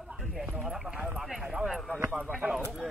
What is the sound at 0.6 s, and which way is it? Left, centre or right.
Clip-clop, centre.